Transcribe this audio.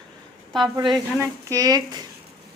তারপরে এখানে কেক।